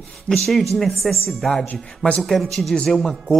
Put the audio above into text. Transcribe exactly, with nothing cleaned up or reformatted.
e cheio de necessidade. Mas eu quero te dizer uma coisa.